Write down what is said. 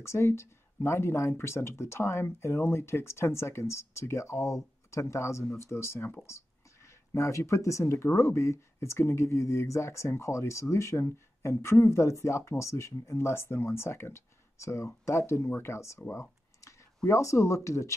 68, 99% of the time, and it only takes 10 seconds to get all 10,000 of those samples. Now, if you put this into Gurobi, it's going to give you the exact same quality solution and prove that it's the optimal solution in less than 1 second. So that didn't work out so well. We also looked at a